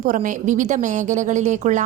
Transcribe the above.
പുറമെ വിവിധ മേഖലകളിലേക്കുള്ള